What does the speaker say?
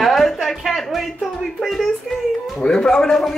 I can't wait till we play this game. We'll probably never.